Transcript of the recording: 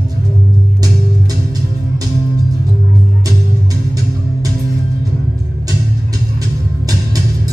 (no speech)